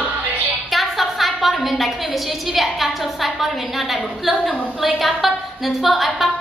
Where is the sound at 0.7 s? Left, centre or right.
Centre.